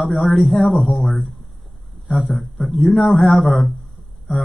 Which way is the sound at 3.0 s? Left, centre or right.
Centre.